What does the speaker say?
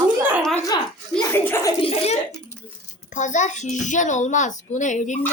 Bunlar aga. Bizim pazar hijyen olmaz. Bunu elinle.